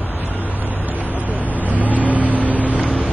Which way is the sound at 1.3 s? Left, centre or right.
Right.